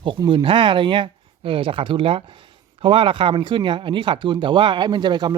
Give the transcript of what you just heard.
65,000อะไรเงี้ยเออจะขาดทุนแล้ว เพราะว่าราคามันขึ้นไงอันนี้ขาดทุนแต่ว่าแอดมินจะไปกำ